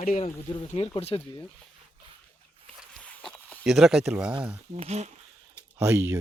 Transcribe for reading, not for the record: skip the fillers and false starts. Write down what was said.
ಗಾಡಿ ಏನೋ ಬಿದ್ದಿರ್ಬೇಕು, ನೀರು ಕೊಡ್ಸಿದ್ವಿ. ಎದ್ರಕ್ಕಾಯ್ತಿಲ್ವಾ? ಅಯ್ಯೋ.